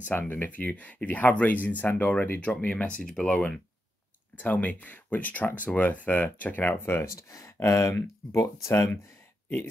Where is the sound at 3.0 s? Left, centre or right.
Centre.